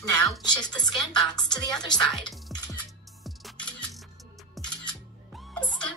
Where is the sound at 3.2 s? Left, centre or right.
Centre.